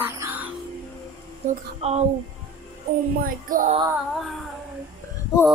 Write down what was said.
Look how, oh my god. Oh.